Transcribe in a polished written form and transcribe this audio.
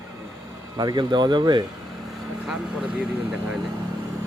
নারকেল দেওয়া যাবে? খান, পরে দিয়ে দিবেন দেখা হলে।